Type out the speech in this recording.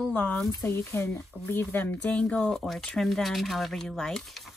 Long, so you can leave them dangle or trim them however you like.